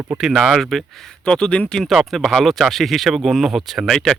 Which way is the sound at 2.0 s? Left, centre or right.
Centre.